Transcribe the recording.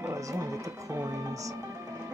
But I just want to get the coins.